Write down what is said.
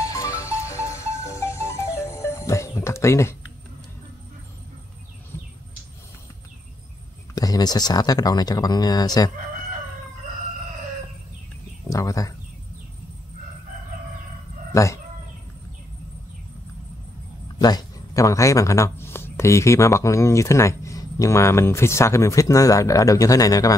Đây, mình tắt tiếng đi. Đây, mình sẽ xả tới cái đoạn này cho các bạn xem. Đâu rồi ta? Đây. Đây, các bạn thấy màn hình không? Thì khi mà bật như thế này, nhưng mà mình sau khi mình fix nó đã được như thế này nè các bạn.